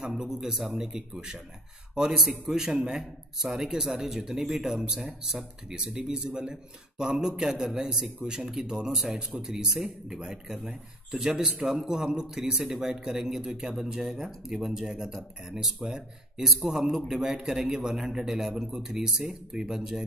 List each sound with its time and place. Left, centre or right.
0.0 s speech: centre